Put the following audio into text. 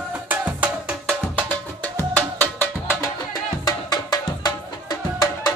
(no speech)